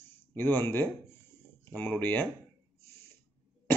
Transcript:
இது வந்து நம்மளுடைய.